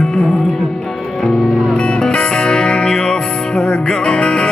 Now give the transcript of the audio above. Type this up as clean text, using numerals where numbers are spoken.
Seen your flag on.